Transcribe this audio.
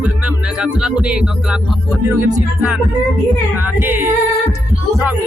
บิ่งน้ำนะครับสำหรับวันนี้ต้องกราบขอบคุณพี่น้อง FC ทุกท่าน ที่ ช่อง